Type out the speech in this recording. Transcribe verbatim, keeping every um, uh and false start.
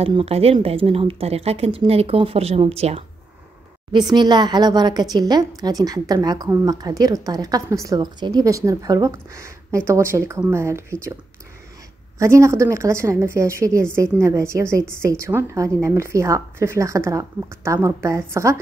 المقادير من بعد منهم الطريقة. كنتمنى لكم فرجه ممتعة. بسم الله على بركة الله. غادي نحضر معكم المقادير والطريقة في نفس الوقت، يعني باش نربحوا الوقت ما يطولش عليكم الفيديو. غادي ناخذ مقلاة ونعمل فيها شوية ديال الزيت النباتية وزيت الزيتون. غادي نعمل فيها فلفله خضراء مقطعه مربعات صغار.